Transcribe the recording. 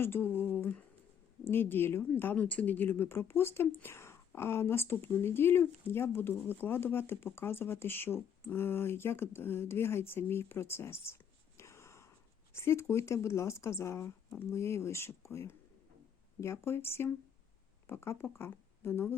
Кожну неділю, да, ну, цю неділю ми пропустимо, а наступну неділю я буду викладувати, показувати, як двигається мій процес. Слідкуйте, будь ласка, за моєю вишивкою. Дякую всім. Пока-пока. До нових.